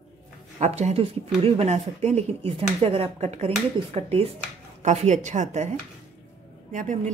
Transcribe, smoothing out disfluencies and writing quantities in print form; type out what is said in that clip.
आप चाहें तो इसकी प्यूरी भी बना सकते हैं, लेकिन इस ढंग से अगर आप कट करेंगे तो इसका टेस्ट काफ़ी अच्छा आता है। यहाँ पे हमने